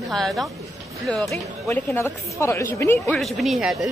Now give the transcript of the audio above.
هذا fleuri، ولكن هذاك الصفر عجبني وعجبني هذا.